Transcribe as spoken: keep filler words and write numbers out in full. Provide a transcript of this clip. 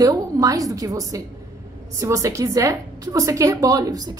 Eu mais do que você. Se você quiser, que você que rebole. Você